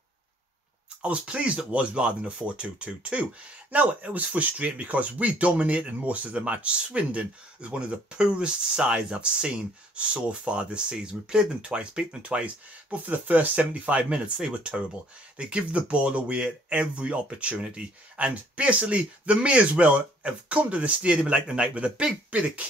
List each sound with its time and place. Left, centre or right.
1.0 s speech: right
12.9 s speech: right